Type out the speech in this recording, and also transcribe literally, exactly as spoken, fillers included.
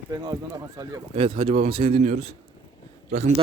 Ben ağzından akan salyaya bak. Evet Hacı babam, seni dinliyoruz. Rakım.